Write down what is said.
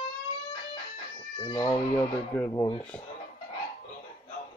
And all the other good ones.